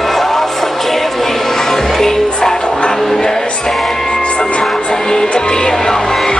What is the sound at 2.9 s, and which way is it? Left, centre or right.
Music, centre.